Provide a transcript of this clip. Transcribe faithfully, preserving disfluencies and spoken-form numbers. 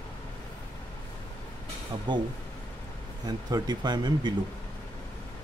above and thirty-five millimeters below.